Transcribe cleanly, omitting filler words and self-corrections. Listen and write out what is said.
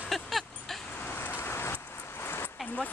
And what